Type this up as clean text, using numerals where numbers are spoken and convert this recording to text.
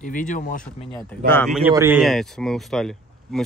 И видео можешь отменять тогда. Да, мы не приедем. Отменяется, мы устали. Мы